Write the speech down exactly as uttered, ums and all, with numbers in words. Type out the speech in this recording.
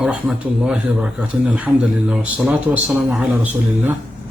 রহমতুল্লাহ বরকাত। আলহামদুলিল্লাহ, ওয়াসসালাতু ওয়াসসালামু আলা রাসূলিল্লাহ।